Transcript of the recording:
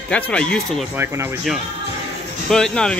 That's what I used to look like when I was young, but not anymore.